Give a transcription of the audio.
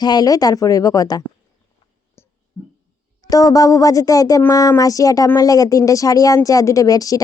খাই লই, তারপর হইব কথা। তো বাবু বাজাতে আইতে মা, মাসি আর ঠাম্মার লেগে তিনটে শাড়ি আনছে আর দুটো বেডশিট।